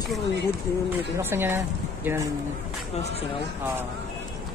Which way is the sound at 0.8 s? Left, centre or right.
Centre.